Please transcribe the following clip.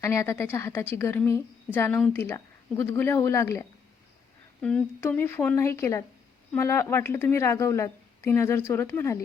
आणि आता त्याच्या हाताची गरमी जाणवून तिला गुदगुल्या होऊ लागल्या. तुम्ही फोन नाही केलात, मला वाटलं तुम्ही रागवलात, ती नजर चोरत म्हणाली.